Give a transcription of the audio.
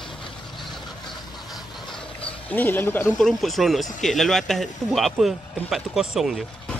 Ni lalu kat rumput-rumput seronok sikit. Lalu atas tu buat apa? Tempat tu kosong je.